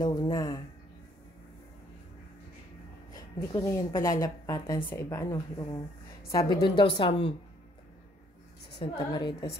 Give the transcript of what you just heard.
Na. Hindi ko na yan palalapatan sa iba. Ano, yung sabi dun daw sa Santa Maria.